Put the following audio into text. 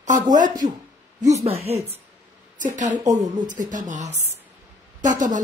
I go help you use my head take carry all your load enter my house. That time I